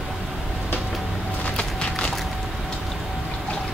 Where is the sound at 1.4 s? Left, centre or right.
Left.